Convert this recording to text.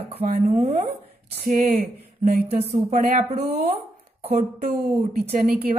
લખવાનું છે, નહીં તો શું પડે આપણું? ખોટું. ટીચરને કેવા.